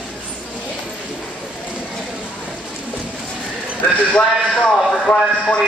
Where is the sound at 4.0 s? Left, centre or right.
Left.